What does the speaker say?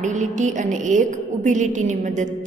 આડી લીટી અને એક ઊભી લીટીની મદદથી.